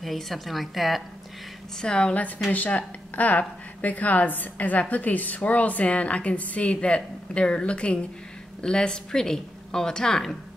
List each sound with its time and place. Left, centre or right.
0.0 s a woman's voice: centre
1.8 s a woman's voice: centre
2.5 s a woman's voice: left; by 10.3 s centre